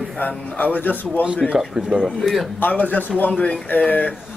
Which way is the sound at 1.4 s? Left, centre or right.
Centre.